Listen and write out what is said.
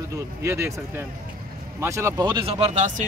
दूध, ये देख सकते हैं माशाल्लाह बहुत ही ज़बरदस्त।